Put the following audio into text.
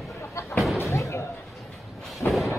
Thank you.